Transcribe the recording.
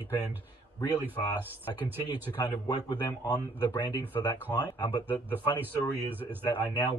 End really fast. I continue to kind of work with them on the branding for that client. But the funny story is that I now